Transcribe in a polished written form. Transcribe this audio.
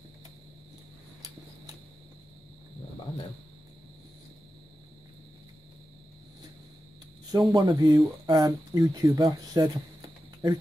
Not bad now. Some one of you YouTuber said every